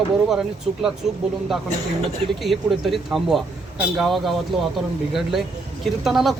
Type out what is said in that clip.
बरोबर आणि चूकला चूक बोलून दाखवण्याची हिंमत केली की हे कुठेतरी थांबवा, कारण गावागावातलं वातावरण बिघडलंय. कीर्तनाला.